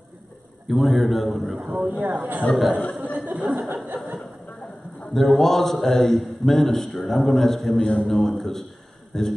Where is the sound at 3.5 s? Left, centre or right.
Right.